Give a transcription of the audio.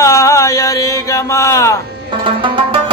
Yarigama.